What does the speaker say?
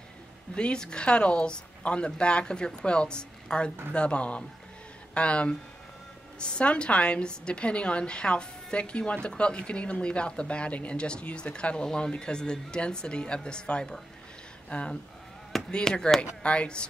These cuttles on the back of your quilts are the bomb. Sometimes, depending on how thick you want the quilt, you can even leave out the batting and just use the cuddle alone because of the density of this fiber. These are great. I